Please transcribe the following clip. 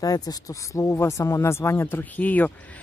Считается, что слово, само название Трухильо